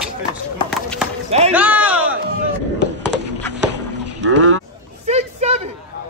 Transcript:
Finish. Come on. 9! 6, 7.